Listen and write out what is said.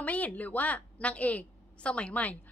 ไม่เห็นเลยว่านางเอกสมัยใหม่